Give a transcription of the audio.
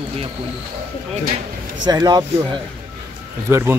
सैलाब जो है।